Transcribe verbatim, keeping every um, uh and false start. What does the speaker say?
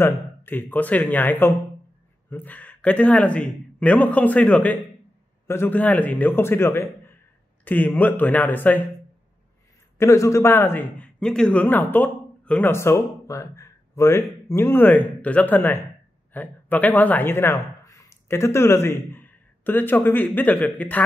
Dần thì có xây được nhà hay không? Cái thứ hai là gì? Nếu mà không xây được ấy, nội dung thứ hai là gì? Nếu không xây được ấy thì mượn tuổi nào để xây? Cái nội dung thứ ba là gì? Những cái hướng nào tốt, hướng nào xấu với những người tuổi Giáp Thân này. Đấy, và cách hóa giải như thế nào? Cái thứ tư là gì? Tôi sẽ cho quý vị biết được cái tháng.